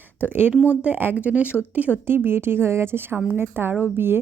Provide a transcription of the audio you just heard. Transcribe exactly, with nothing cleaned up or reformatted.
তো এর মধ্যে একজনের সত্যি সত্যি বিয়ে ঠিক হয়ে গেছে, সামনে তারও বিয়ে।